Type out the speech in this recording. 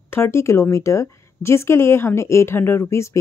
30 kilometre, जिसके लिए हमने 800 रुपीज़ पे।